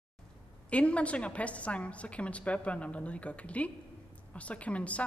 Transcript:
Inden man synger pastasangen, så kan man spørge børnene, om der er noget, de godt kan lide. Og så kan man sammen.